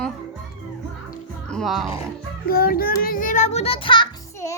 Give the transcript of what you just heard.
Wow. Gördüğünüz gibi bu da taksi.